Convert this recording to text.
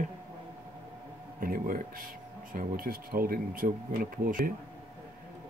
And it works. So we'll just hold it until we're going to pause it.